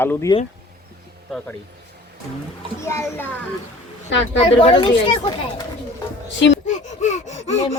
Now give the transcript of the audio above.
আলু দিয়ে তরকারি। কাকাদের ঘরে দিয়ে। কোথায়?